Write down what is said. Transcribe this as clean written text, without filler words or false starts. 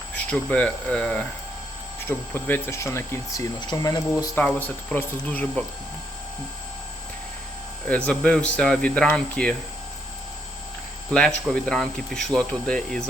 Щоб подивитися, що на кінці. Ну, що в мене було сталося, то просто дуже забився від рамки, плечко від рамки пішло туди і.